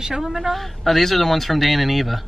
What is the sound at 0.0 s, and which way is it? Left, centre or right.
Speech, centre.